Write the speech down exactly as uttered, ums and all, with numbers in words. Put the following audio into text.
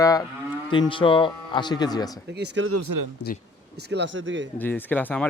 তিনশো আশি কেজি আছে। এটা কি স্কেলে তুলছিলেন? জি। স্কেল আছে এদিকে? জি, স্কেল আছে আমার।